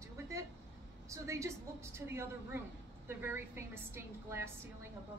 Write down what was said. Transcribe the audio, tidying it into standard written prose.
Do with it. So they just looked to the other room, the very famous stained glass ceiling above.